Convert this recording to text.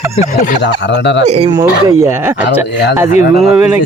হারাটা এই মৌকাইয়া। আজকে ঘুমাবে না।